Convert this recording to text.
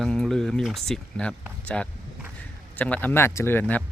องลือมิวสิกนะครับ จาก จังหวัดอำนาจเจริญนะครับ